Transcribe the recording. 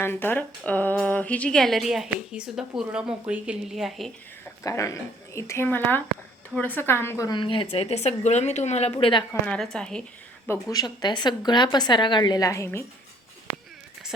नंतर ही जी गॅलरी आहे ही सुद्धा पूर्ण मोकळी केलेली आहे, कारण इथे मला थोडंसं काम करून घ्यायचं आहे. ते सगळं मी तुम्हाला पुढे दाखवणारच आहे. बघू शकताय, सगळा पसारा काढलेला आहे मी.